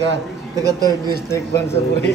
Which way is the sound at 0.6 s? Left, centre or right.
Centre.